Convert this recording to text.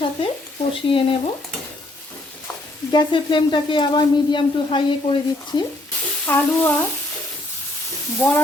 সাথে কষিয়ে নেব। গ্যাসের ফ্লেমটাকে আবার মিডিয়াম টু হাইয়ে করে দিচ্ছি। আলু আর বড়া।